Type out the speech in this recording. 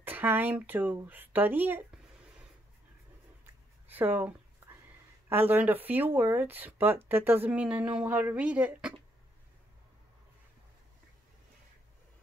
Time to study it. So I learned a few words, but that doesn't mean I know how to read it.